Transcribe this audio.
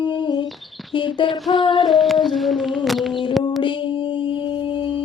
ही तर फार जुनी रूढी.